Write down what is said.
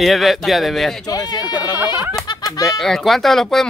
Y es de ver. ¿Cuánto los podemos?